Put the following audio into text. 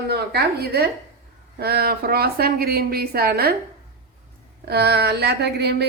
നോക്കാം. ഇത് frozen green peas ആണ്. അല്ലാത്ത ഗ്രീൻ.